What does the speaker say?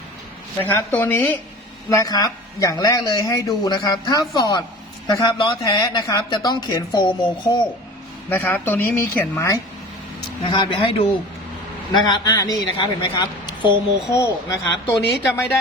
นะครับ ตัวนี้นะครับอย่างแรกเลยให้ดูนะครับ ถ้าฟอร์ดนะครับล้อแท้นะครับ จะต้องเขียนโฟโมโค นะครับ ตัวนี้มีเขียนไหม นะครับเดี๋ยวให้ดู นะครับนี่นะครับเห็นไหมครับโฟโมโคนะครับ ตัวนี้จะไม่ได้